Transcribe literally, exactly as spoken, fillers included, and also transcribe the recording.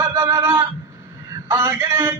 Agire.